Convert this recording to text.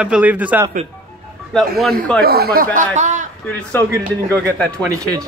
I believe this happened. That one coin from my bag. Dude, it's so good you didn't go get that 20 change.